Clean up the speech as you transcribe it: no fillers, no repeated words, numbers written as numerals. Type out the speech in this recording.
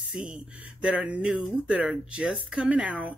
See that are new, that are just coming out.